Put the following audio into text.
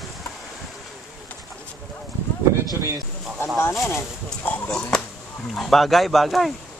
Diretso na yun. Tanda na yan eh. Bagay, bagay.